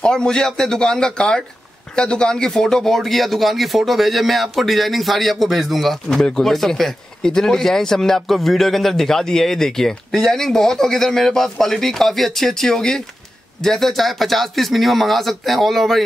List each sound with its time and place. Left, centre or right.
0.0 s speech: centre